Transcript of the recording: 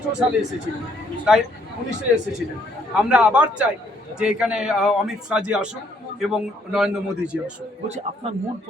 সালে এসেছিলেন, তাই 19-এ এসেছিলেন। আমরা আবার চাই যে এখানে অমিত শাহজি আসুক এবং নরেন্দ্র মোদীজি আসুক। বলছি, আপনার মূল।